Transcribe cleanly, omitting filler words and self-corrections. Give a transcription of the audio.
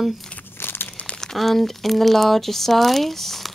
And in the larger size.